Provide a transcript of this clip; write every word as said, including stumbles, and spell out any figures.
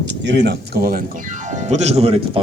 Ірина Коваленко, будеш говорити пару?